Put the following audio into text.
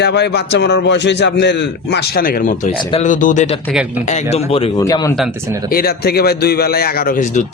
এটা ভাই বাচ্চা মরার বয়স হয়েছে আপনার মাসখানেকের মতো হয়েছে। তাহলে তো দুধ এটার থেকে একদম একদম পরিপূর্ণ। কেমন টানতেছেন এটা? এটার থেকে ভাই দুই বেলায় 11 কেজি দুধ।